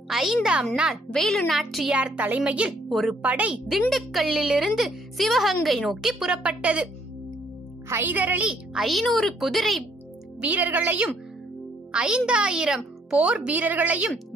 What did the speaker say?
ஐந்தாம் நாள் வேலு நாச்சியார் தலைமையில் ஒரு படை திண்டுக்கல்லிலிருந்து சிவகங்கை நோக்கி புறப்பட்டது. ஹைதர் அலி 500 குதிரை வீரர்களையும் 5000 போர் வீரர்களையும்